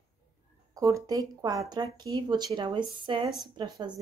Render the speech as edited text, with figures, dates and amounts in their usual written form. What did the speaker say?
Cortei 4 aqui, vou tirar o excesso pra fazer.